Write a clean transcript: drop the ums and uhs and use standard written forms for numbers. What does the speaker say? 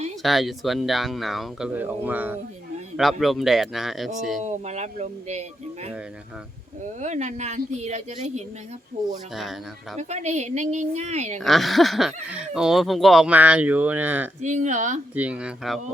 ใช่อยู่สวนยางหนาวก็เลยออกมา โอ้เห็นไหมเห็นไหม รับลมแดดนะฮะ FC โอ้มารับลมแดดเห็นไหม เลยนะครับ เออนานๆทีเราจะได้เห็นแมงทับพลูนะคะ ใช่นะครับ ไม่ค่อยได้เห็นได้ง่ายๆนะคะ โอ้ผมก็ออกมาอยู่นะฮะ จริงเหรอ จริงนะครับ